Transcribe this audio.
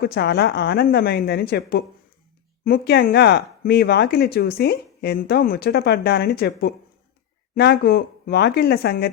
చాలా ఆనందమైందని చెప్పు. ముఖ్యంగా మీ వాకిలి చూసి ఎంతో ముచ్చటపడ్డానని చెప్పు. నాకు వాకిళ్ల సంగతి.